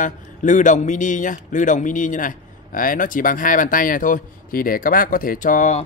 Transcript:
lư đồng mini nhá, lư đồng mini như này. Đấy, nó chỉ bằng hai bàn tay này thôi. Thì để các bác có thể cho.